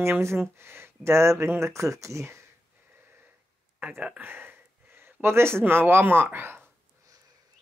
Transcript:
M&M's and Dove and the cookie. I got, well, this is my Walmart.